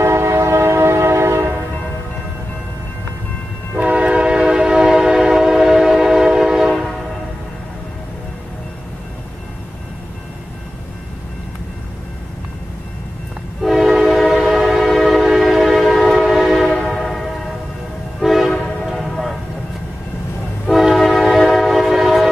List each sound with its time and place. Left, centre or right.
0.0 s train: right
3.7 s train: right; by 6.7 s centre
13.6 s train: centre
18.2 s train horn: centre
18.9 s a sound: centre
20.6 s train: centre